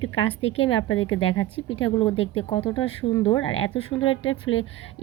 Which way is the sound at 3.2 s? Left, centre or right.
Left.